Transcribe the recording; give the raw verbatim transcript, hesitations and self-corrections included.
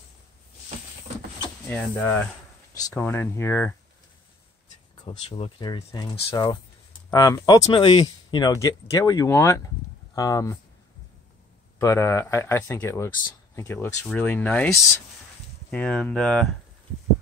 And uh, just going in here, take a closer look at everything. So um, ultimately, you know, get, get what you want. Um, but uh, I, I think it looks, I think it looks really nice. And uh,